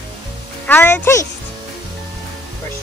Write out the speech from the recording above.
How did it taste?